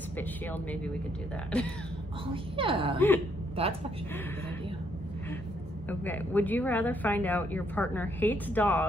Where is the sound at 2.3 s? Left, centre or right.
Centre.